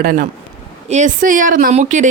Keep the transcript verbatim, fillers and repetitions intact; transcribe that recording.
പഠനം. S I R നമുക്കിടയിൽ.